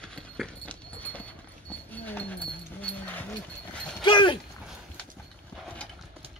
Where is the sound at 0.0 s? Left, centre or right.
Centre.